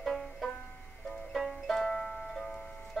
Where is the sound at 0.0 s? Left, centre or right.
Centre.